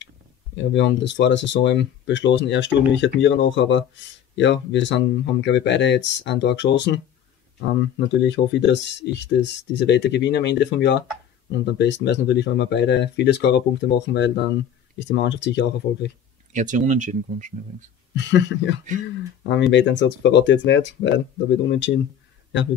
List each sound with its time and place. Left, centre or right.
0.6 s speech: left
8.1 s speech: left
16.5 s speech: right
18.1 s speech: left